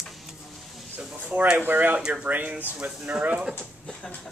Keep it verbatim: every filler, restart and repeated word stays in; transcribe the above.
So before I wear out your brains with neuro,